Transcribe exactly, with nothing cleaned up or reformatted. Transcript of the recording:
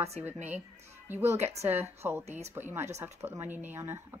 With me. You will get to hold these, but you might just have to put them on your knee on a, a